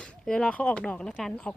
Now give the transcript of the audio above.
เดี๋ยวรอเขาออกดอกแล้วกันออก